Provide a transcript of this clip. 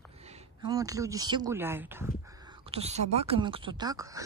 А вот люди все гуляют. Кто с собаками, кто так.